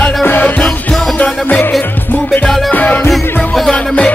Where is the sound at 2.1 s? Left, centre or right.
Left.